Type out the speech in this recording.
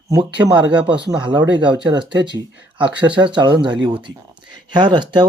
मुख्य मार्गापासून हलवडे गावच्या रस्त्याची अक्षरशः चाळण झाली होती. ह्या रस्त्यावर.